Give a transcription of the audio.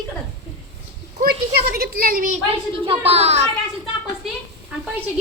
खोटी शपथ घेतलेली मी. पैसे तू खोटी शपथ. अशी चापसते आणि पैसे.